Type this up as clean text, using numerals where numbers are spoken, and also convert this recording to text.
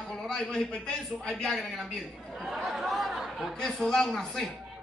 Colorada y no es hipertenso, hay Viagra en el ambiente. Porque eso da una C.